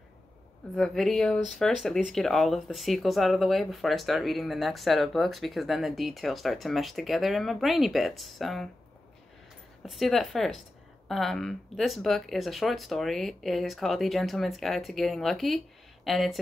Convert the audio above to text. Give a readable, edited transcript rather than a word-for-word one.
the videos first, at least get all of the sequels out of the way before I start reading the next set of books, because then the details start to mesh together in my brainy bits. So let's do that first. This book is a short story. It is called The Gentleman's Guide to Getting Lucky, and it's